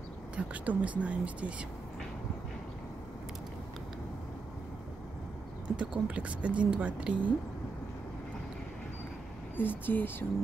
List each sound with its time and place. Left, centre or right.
0.4 s a woman's voice: centre
5.8 s a woman's voice: centre
9.6 s speech: left